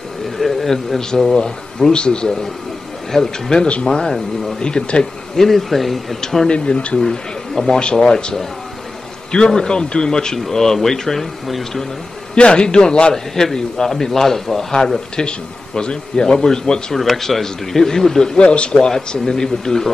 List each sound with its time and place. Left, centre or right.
0.4 s a sound: centre
0.9 s a man's voice: centre
5.3 s speech: centre
6.2 s a man's voice: centre
6.5 s a man's voice: left
7.0 s a man's voice: centre
9.5 s a man's voice: centre
12.4 s a man's voice: left
16.9 s a man's voice: centre
18.4 s a man's voice: left
18.9 s a man's voice: centre